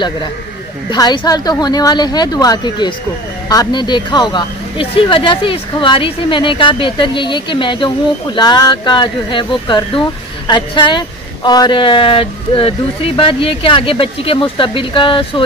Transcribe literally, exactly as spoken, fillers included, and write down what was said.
लग रहा है। ढाई साल तो होने वाले हैं दुआ के केस को, आपने देखा होगा। इसी वजह से इस ख्वारी से मैंने कहा बेहतर यही है कि मैं जो हूँ खुला का जो है वो कर दूँ, अच्छा है। और दूसरी बात ये कि आगे बच्ची के मुस्तकबिल का सोच।